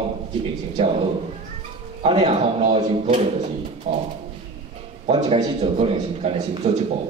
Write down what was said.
这边先较好。啊，你若封路的时阵，可能就是吼，阮一开始做可能是干焦先做这部。